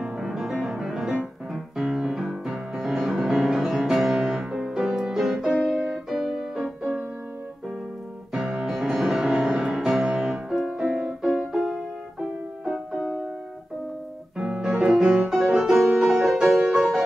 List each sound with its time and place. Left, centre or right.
0.0 s music: centre
8.5 s music: centre
11.2 s music: centre
14.4 s music: centre